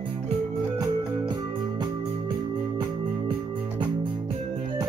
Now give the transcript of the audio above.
(no speech)